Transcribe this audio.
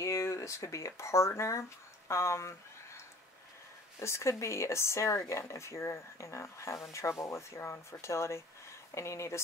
You, this could be a partner. This could be a surrogate if you're, you know, having trouble with your own fertility and you need a